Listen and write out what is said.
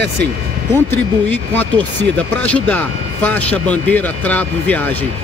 Contribuir com a torcida para ajudar. Faixa, bandeira, travo, viagem.